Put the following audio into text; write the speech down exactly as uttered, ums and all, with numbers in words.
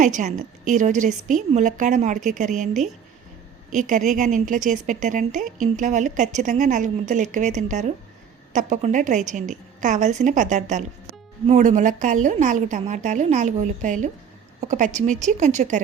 My channel. ఈరోజు recipe ములక్కాడ మామిడికాయ కర్రీ అండి. ఈ కర్రీ కానీ ఇంట్లో చేసి పెట్టారంటే ఇంట్లో వాళ్ళు ఖచ్చితంగా నాలుగు ముద్దలు ఎక్కువే తింటారు. తప్పకుండా ట్రై చేయండి. కావాల్సిన పదార్థాలు: మూడు ములక్కాళ్ళు, నాలుగు టమాటాలు, నాలుగు ఉల్లిపాయలు, ఒక పచ్చిమిర్చి, కొంచెం కరివేపాకు.